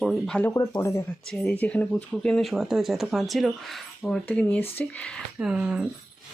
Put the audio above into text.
ভালো করে পরে দেখাচ্ছি। আর এই যে এখানে পুচকুকে এনে শোয়াতে হয়েছে, এত কাঁদছিল, ওর থেকে নিয়ে এসেছি।